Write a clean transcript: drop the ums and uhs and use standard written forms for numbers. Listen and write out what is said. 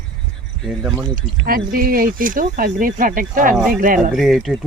ఏంటమ్మా నీకు? Agri 82, agri protect, agri grand. Agri 82.